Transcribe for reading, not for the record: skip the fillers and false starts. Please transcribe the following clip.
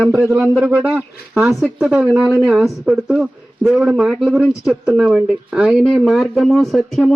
ప్రజలందరూ కూడా ఆసక్తితో వినాలని ఆశపడుతూ దేవుడి మాటల గురించి చెప్తున్నామండి. ఆయనే మార్గము, సత్యము.